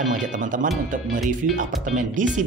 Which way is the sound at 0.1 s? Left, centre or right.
Right.